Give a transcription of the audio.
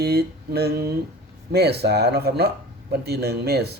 1 เมษาเนาะครับเนาะ วันที่ 1 เมษ